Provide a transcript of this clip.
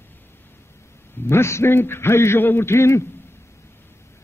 Մասն ենք հայ ժողովուրդին։